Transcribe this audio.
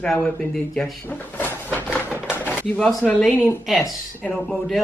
Vertrouwen heb in dit jasje. Die was er alleen in S en op model.